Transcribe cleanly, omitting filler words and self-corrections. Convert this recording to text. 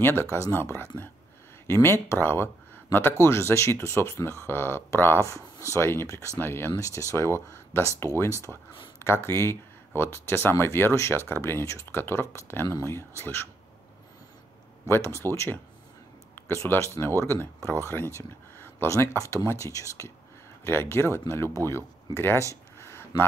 Не доказано обратное, имеет право на такую же защиту собственных прав, своей неприкосновенности, своего достоинства, как и вот те самые верующие, оскорбления чувств которых постоянно мы слышим. В этом случае государственные органы правоохранительные должны автоматически реагировать на любую грязь, на